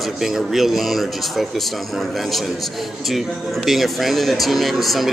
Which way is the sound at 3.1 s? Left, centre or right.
Centre.